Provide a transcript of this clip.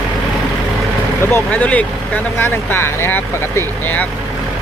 ระบบไฮดรอลิกการทำงานต่างๆนะครับ ปกตินะครับ